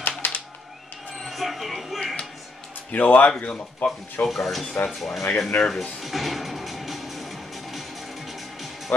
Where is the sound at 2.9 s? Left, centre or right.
Left.